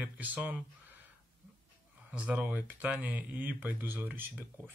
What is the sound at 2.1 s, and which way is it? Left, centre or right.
Speech, centre.